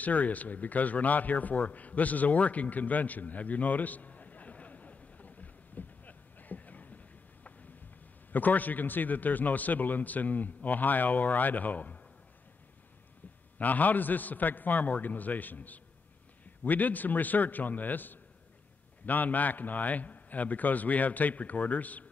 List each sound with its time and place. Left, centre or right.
0.0 s a sound: left
8.3 s a man's voice: left
13.6 s a man's voice: left